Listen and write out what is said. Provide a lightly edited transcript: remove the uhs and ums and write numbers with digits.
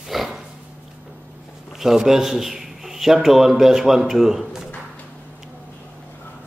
So verses, chapter 1, verse 1 to.